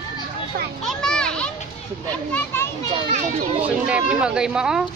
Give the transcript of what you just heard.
Em ơi, em ra đây này. Sừng đẹp nhưng mà gầy mõ.